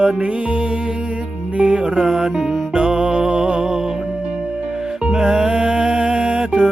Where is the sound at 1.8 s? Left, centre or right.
Centre.